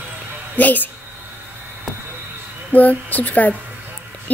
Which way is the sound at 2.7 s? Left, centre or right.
Left.